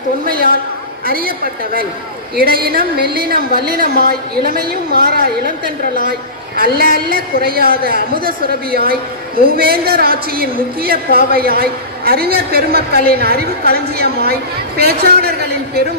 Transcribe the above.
தொன்மையால் அறியப்பட்டவள். இடையினம் மெல்லினம் வல்லினமாய் இளமையும் மாறா இளந்தென்றலாய் அல்ல அல்ல குறையாத அமுத சுரபியாய் மூவேந்தர் ஆட்சியின் முக்கிய பாவையாய் அறிஞர் பெருமக்களின் அறிவு களஞ்சியமாய் பேச்சாளர்களின் பெரும்.